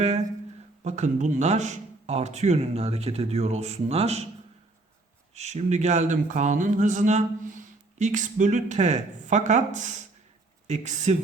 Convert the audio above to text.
V. Bakın bunlar artı yönünde hareket ediyor olsunlar. Şimdi geldim K'nın hızına. X bölü T fakat eksi.